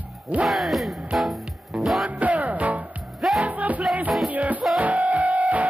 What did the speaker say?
Wayne Wonder. There's a place in your heart.